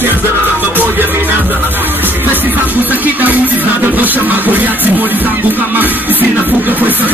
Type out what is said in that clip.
Anza na namba moja, mimi naanza na Pesi zangu za Kidaudi zinadondosha magoliati, moli zangu kama zinafuga kwa.